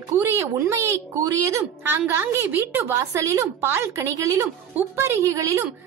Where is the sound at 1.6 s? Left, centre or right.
Right.